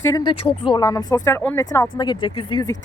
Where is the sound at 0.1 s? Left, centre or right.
Centre.